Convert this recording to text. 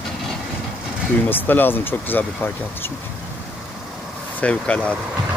Duyması da lazım. Çok güzel bir park yaptı çünkü. Fevkalade.